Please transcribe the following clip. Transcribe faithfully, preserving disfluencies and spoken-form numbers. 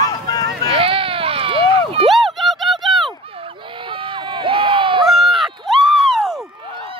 Woo! Go, go, go! Rock! Woo!